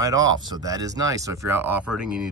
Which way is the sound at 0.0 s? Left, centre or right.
Centre.